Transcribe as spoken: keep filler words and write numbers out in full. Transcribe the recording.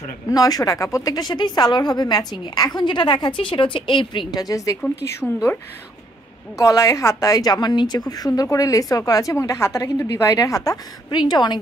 নয়শো টাকা। প্রত্যেকটার সাথেই সালোয়ার হবে ম্যাচিং এ। এখন যেটা দেখাচ্ছি সেটা হচ্ছে এই প্রিন্টটা, জাস্ট দেখুন কি সুন্দর, গলায় হাতায় জামার নিচে খুব সুন্দর করে লেস ওয়ার্ক করা আছে এবং এটা হাতাটা কিন্তু ডিভাইডার হাতা, প্রিন্টটা অনেক।